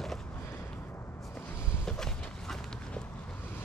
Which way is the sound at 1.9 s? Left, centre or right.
Centre.